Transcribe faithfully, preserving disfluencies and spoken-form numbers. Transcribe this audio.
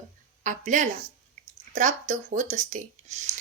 आपल्याला प्राप्त होत असते.